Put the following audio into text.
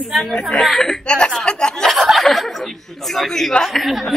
旦那様。旦那さん、すごくいいわ。